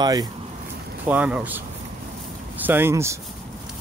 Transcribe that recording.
Planners. Signs.